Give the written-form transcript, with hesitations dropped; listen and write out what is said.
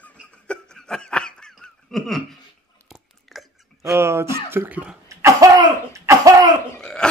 아, 진짜 웃기다.